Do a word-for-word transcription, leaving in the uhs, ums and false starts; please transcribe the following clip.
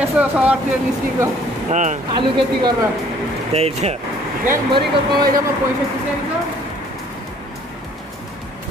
यसो सहरतिर निस्केको आलु खेती गरेर। त्यही त। बिहानभरिको कमाइकोमा पैसा किसेको छ।